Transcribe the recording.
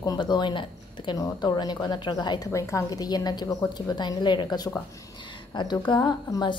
ꯒꯨꯝꯕꯗꯣ ꯑꯣꯏꯅ ꯀꯩꯅꯣ ꯇꯧꯔꯅꯤꯀꯣ, ꯅꯠꯇ꯭ꯔꯒ ꯍꯥꯏ ꯊꯕꯛ ꯏꯪꯈꯥꯡꯒꯤꯗ ꯌꯦꯟꯅꯈꯤꯕ ꯈꯣꯠꯈꯤꯕ ꯑꯗꯨꯃꯥꯏꯅ ꯂꯩꯔꯒꯁꯨꯀꯣ꯫ ꯑꯗꯨꯒ ꯑꯃ꯫